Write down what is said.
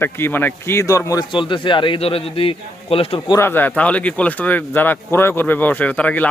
কি মানে কি দর মরিচ চলতেছে, আর এই দরে যদি কোলেস্টোর করা যায় তাহলে কি কোলেস্টোরের যারা ক্রয় করবে ব্যবসায়ীরা তারা কি?